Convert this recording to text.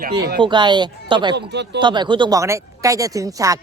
ครูไก่ ต่อไป ต่อไปครูต้องบอกได้ ใกล้จะถึงฉาก